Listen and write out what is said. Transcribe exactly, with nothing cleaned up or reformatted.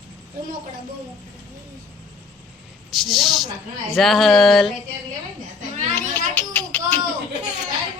રમકડા બહુ મોકડા. રમકડા ઘણા જાહલ. ત્યારે લેવાય ને અત્યારે. મારી હાટું કહું. તારી.